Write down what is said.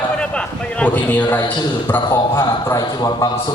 ผู้ที่มีรายชื่อประคองผ้าไตรจีวรบังสุ